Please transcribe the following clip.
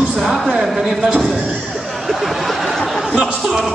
Sráte, ten je v tašce. Na.